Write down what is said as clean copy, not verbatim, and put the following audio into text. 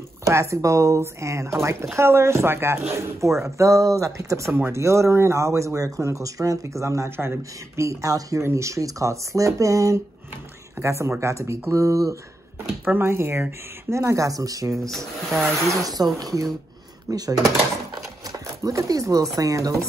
Plastic bowls, and I like the color, so I got 4 of those. I picked up some more deodorant. I always wear clinical strength because I'm not trying to be out here in these streets called slipping. I got some more Got2b glue for my hair. And then I got some shoes. Guys, these are so cute. Let me show you this. Look at these little sandals.